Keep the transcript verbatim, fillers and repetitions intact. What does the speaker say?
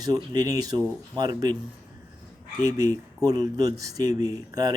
Diniso, Marvin T V, Cool Dudes T V, Karen.